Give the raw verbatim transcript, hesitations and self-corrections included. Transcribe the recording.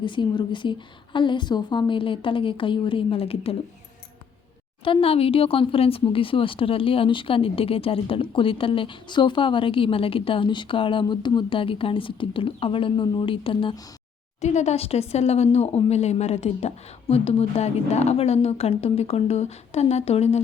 ಮುರುಗಿಸಿ ಅಲ್ಲೇ ಸೋಫಾ ಮೇಲೆ ತಲೆಗೆ ಕೈಯೂರಿ ಮಲಗಿದ್ದಳು. ತನ್ನ ವಿಡಿಯೋ ಕಾನ್ಫರೆನ್ಸ್ ಮುಗಿಸುವಷ್ಟರಲ್ಲಿ ಅನುಷ್ಕಾ ನಿದ್ದೆಗೆ ಜಾರಿದ್ದಳು. ಕುಳಿತಲ್ಲೇ ಸೋಫಾ ಒರಗಿ ಮಲಗಿದ್ದ ಅನುಷ್ಕಾಳ ಮುದ್ದು ಮುದ್ದಾಗಿ ಕಾಣಿಸುತ್ತಿದ್ದಳು. ಅವಳನ್ನು ನೋಡಿ ತನ್ನ ದಿನದ ಸ್ಟ್ರೆಸ್ಸೆಲ್ಲವನ್ನೂ ಒಮ್ಮೆಲೇ ಮರೆತಿದ್ದ. ಮುದ್ದು ಮುದ್ದಾಗಿದ್ದ ಅವಳನ್ನು ಕಣ್ತುಂಬಿಕೊಂಡು ತನ್ನ ತೋಳಿನಲ್ಲಿ.